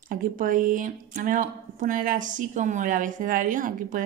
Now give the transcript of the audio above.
Aquí podéis, a mí poner así como el abecedario. Aquí puedes.